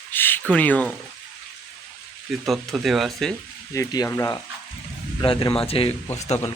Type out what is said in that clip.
শিক্ষণীয় যে তথ্য দেওয়া আছে, যেটি আমরা আপনাদের মাঝে উপস্থাপন।